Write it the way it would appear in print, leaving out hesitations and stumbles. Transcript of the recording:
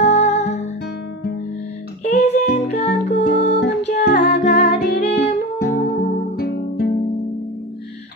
Izinkan ku menjaga dirimu.